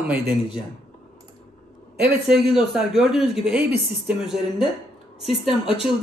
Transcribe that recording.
Almayı deneyeceğim. Evet sevgili dostlar, gördüğünüz gibi ABIS sistemi üzerinde sistem açıldı.